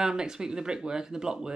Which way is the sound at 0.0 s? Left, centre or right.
Centre.